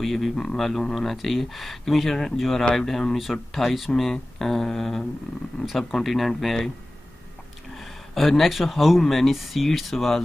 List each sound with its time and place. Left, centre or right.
0.0 s speech: centre
7.7 s speech: centre